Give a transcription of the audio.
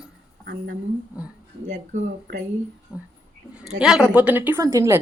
అన్నము, egg fry. ఏళ్ళ పొద్దున్న టిఫిన్ తినలేదు.